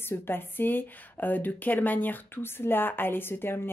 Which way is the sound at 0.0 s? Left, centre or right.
Left.